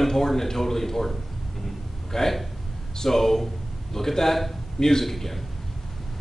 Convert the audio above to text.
Unimportant and totally important. Okay? So look at that music again.